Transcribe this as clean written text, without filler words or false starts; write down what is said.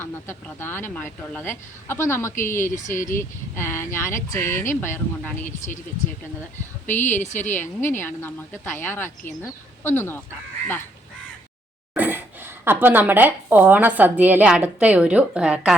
അന്നത്തെ പ്രധാനമായിട്ടുള്ളത്. അപ്പോൾ നമുക്ക് ഈ എരിശ്ശേരി, ഞാൻ ചേനയും പയറും കൊണ്ടാണ് എരിശ്ശേരി വെച്ചേക്കുന്നത്. അപ്പോൾ ഈ എരിശ്ശേരി എങ്ങനെയാണ് നമുക്ക് തയ്യാറാക്കിയെന്ന് ഒന്ന് നോക്കാം. വാ. അപ്പോൾ നമ്മുടെ ഓണസദ്യയിലെ അടുത്ത ഒരു